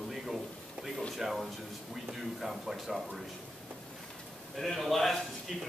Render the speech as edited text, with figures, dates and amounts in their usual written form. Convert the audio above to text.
Legal challenges. We do complex operations. And then the last is keeping